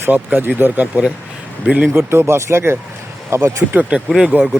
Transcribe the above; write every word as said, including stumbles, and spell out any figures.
সব কাজই দরকার পড়ে। বিল্ডিং করতেও বাঁশ লাগে, আবার ছোট্ট একটা কুড়ের ঘর।